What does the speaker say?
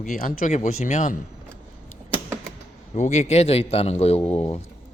여기 안쪽에 보시면 요게 깨져 있다는 거, 요거.